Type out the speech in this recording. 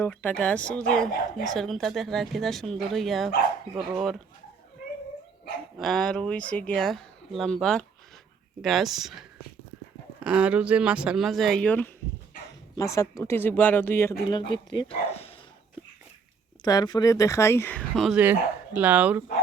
একটা গাছ, ও যে নিচের গুনতা দেখা কিতা সুন্দর হইয়া বড়। আর হইছে গিয়া লম্বা গাছ। আর ও যে মাছার মাঝে আইয়র মাছাত উঠি যাব আরো দুই একদিনের ভিতরে। তারপরে দেখাই ও যে লাউর।